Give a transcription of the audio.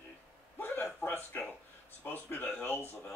Look at that fresco. It's supposed to be the hills of